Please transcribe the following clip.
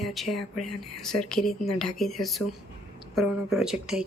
છે. આપણે આને સરખી રીતના ઢાંકી દઈશું. પર્વનો પ્રોજેક્ટ થાય.